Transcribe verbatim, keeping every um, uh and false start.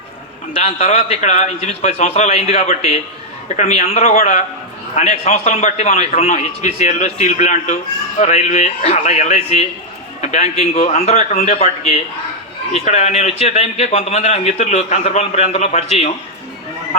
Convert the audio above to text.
దాని తర్వాత ఇక్కడ ఇంచుమించు పది సంవత్సరాలు అయింది కాబట్టి ఇక్కడ మీ అందరూ కూడా అనేక సంస్థలను బట్టి మనం ఇక్కడ ఉన్నాం. HPCL, steel plant, railway, అలాగే ఎల్ఐసి, బ్యాంకింగ్, అందరూ ఇక్కడ ఉండేపాటికి ఇక్కడ నేను వచ్చే టైంకి కొంతమంది నాకు మిత్రులు కంచరపాలెం ప్రాంతంలో పరిచయం.